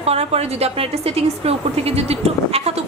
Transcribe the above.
করার পরে যদি আপনার এটা সেটিং স্প্রে উপর থেকে যদি একটু এক হাত।